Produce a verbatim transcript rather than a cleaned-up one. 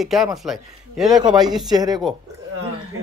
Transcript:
क्या मसला है? ये देखो भाई इस चेहरे को।